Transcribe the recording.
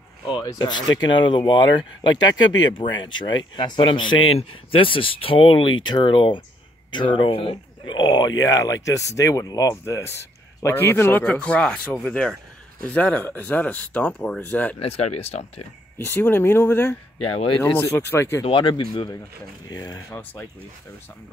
Oh, is that's sticking out of the water? Like that could be a branch, right? But I'm saying this is totally turtle. Oh yeah, like this, they would love this. Like even look across over there. Is that a stump or is that? It's got to be a stump too. You see what I mean over there? Yeah, well, it almost looks like the water would be moving. I think. Yeah. Most likely if there was something.